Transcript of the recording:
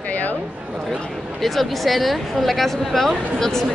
Callao. Madrid. Dit is ook die scène van La Casa de Papel. Dat is met